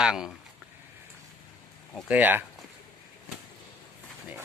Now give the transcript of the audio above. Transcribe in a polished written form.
Oke ya. Nih.